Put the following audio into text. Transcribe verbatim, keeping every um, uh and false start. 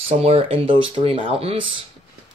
Somewhere in those three mountains.